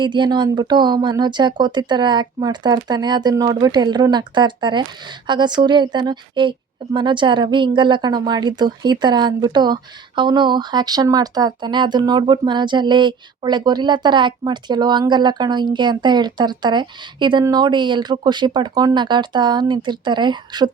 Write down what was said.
ಇದೇನೋ ಅಂದ್ಬಿಟ್ಟು ಮನೋಜ ಕೋತಿ ಥರ ಆ್ಯಕ್ಟ್ ಮಾಡ್ತಾ ಇರ್ತಾನೆ. ಅದನ್ನ ನೋಡ್ಬಿಟ್ಟು ಎಲ್ಲರೂ ನಗ್ತಾ ಇರ್ತಾರೆ. ಆಗ ಸೂರ್ಯ ಇದ್ದಾನು, ಏಯ್ ಮನೋಜ, ರವಿ ಹಿಂಗಲ್ಲ ಕಣೋ ಮಾಡಿದ್ದು, ಈ ಥರ ಅಂದ್ಬಿಟ್ಟು ಅವನು ಆ್ಯಕ್ಷನ್ ಮಾಡ್ತಾ ಇರ್ತಾನೆ. ಅದನ್ನ ನೋಡ್ಬಿಟ್ಟು ಮನೋಜ, ಲೇ ಒಳ್ಳೆ ಗೊರಿಲ್ಲ ಥರ ಆ್ಯಕ್ಟ್ ಮಾಡ್ತೀಯಲ್ಲೋ, ಹಂಗಲ್ಲ ಕಣೋ ಹಿಂಗೆ ಅಂತ ಹೇಳ್ತಾ ಇರ್ತಾರೆ. ಇದನ್ನ ನೋಡಿ ಎಲ್ಲರೂ ಖುಷಿ ಪಡ್ಕೊಂಡು ನಗಾಡ್ತಾ ನಿಂತಿರ್ತಾರೆ.